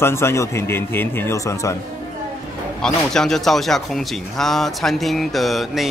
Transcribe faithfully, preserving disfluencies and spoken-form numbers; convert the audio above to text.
酸酸又甜甜，甜甜又酸酸。好，那我这样就照一下空景。它餐厅的内。